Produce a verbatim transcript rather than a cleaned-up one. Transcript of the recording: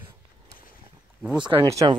Wózka nie chciałem.